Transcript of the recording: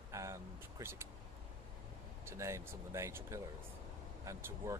and critic, to name some of the major pillars, and to work.